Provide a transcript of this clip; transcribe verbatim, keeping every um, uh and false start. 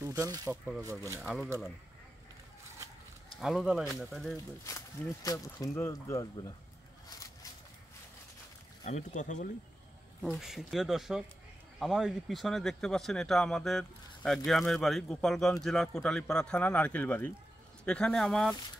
উঠান, পকপকা করবেন, আলো জ্বালান, আলো জ্বালাই না, তাহলে জিনিসটা সৌন্দর্য আসবে না। আমি একটু কথা বলি। অবশ্যই। প্রিয় দর্শক, আমার এই যে পিছনে দেখতে পাচ্ছেন এটা আমাদের গ্রামের বাড়ি, গোপালগঞ্জ জেলার কোটালীপাড়া থানা, নারকেল বাড়ি। এখানে আমার